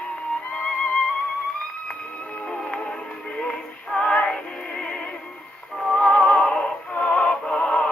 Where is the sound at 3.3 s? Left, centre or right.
Centre.